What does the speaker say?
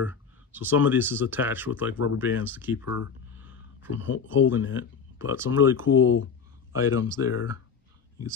So some of this is attached with like rubber bands to keep her from holding it, but some really cool items there. You can